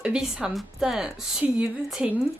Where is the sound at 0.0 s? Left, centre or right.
Centre.